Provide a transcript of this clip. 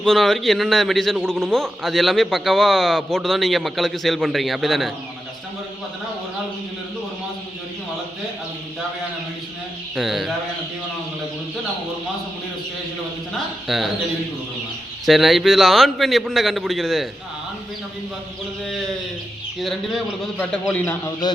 30 நாள் வரைக்கும் என்னென்ன மெடிசன் கொடுக்கணுமோ அது எல்லாமே பக்காவாக போட்டு தான் நீங்கள் மக்களுக்கு சேல் பண்ணுறீங்க, அப்படி தானே? ஆமாம், கஸ்டமருக்கு பார்த்தோன்னா ஒரு நாள் குஞ்சுலேருந்து ஒரு மாதம் குஞ்சு வரைக்கும் வளர்த்து அதுக்கு தேவையான மெடிசனு, தேவையான தீவனங்களை கொடுத்து நம்ம ஒரு மாதம் முடிகிற ஸ்டேஜில் வந்துச்சுன்னா டெலிவரி கொடுக்குறோம். சரிண்ணா, இப்போ இதில் ஆண் பெண் எப்படிண்ணா கண்டுபிடிக்கிறது? ஆண் பெண் அப்படின்னு பார்க்கும்பொழுது இது ரெண்டுமே உங்களுக்கு வந்து பெட்டை கோழினா, அதாவது.